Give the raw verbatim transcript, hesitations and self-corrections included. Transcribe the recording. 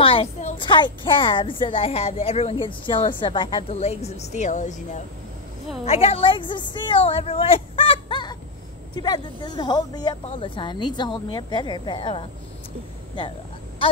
My tight calves that I have that everyone gets jealous of. I have the legs of steel, as you know. Oh. I got legs of steel, everyone. Too bad that doesn't hold me up all the time. Needs to hold me up better, but oh well. No.